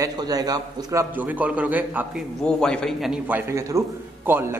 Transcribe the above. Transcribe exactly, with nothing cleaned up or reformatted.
हो जाएगा। उसके बाद आप जो भी कॉल करोगे आपकी वो वाईफाई यानी वाईफाई के थ्रू कॉल लग।